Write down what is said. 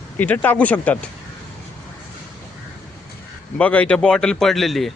इथं टाकू शकतात. बघा, इथं बॉटल पडलेली आहे.